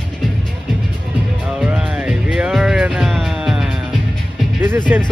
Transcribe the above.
All right, we are in this is Saint.